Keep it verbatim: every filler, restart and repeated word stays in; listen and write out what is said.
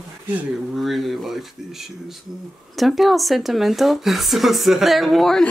I usually really liked these shoes though. Don't get all sentimental. That's so sad. They're worn.